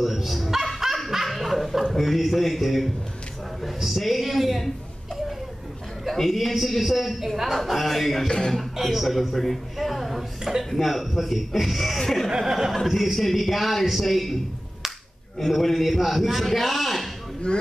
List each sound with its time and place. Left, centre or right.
0.0 s speech: centre
1.1 s snicker: centre
1.9 s a man's voice: centre
6.1 s a man's voice: centre
8.3 s speech: centre
8.5 s a man's voice: centre
12.3 s a man's voice: centre
15.3 s a man's voice: centre